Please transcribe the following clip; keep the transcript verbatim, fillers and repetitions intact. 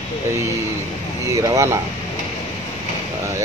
ఈ ఈ రవాణా.